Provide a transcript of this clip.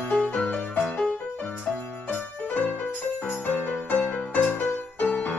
(no speech)